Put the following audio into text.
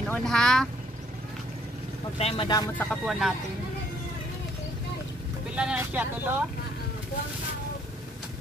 Noon ha. Huwag tayong madamot sa kapwa natin. Pila na siya, tulo?